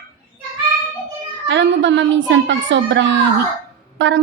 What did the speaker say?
Alam mo ba, maminsan pag sobrang parang